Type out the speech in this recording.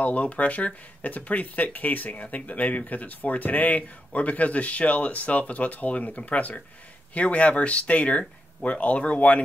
Low pressure. It's a pretty thick casing. I think that maybe because it's 410A or because the shell itself is what's holding the compressor. Here we have our stator where all of our winding